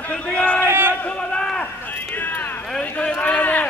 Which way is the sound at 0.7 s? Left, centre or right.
Right.